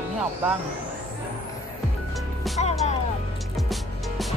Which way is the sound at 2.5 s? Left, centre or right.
Left.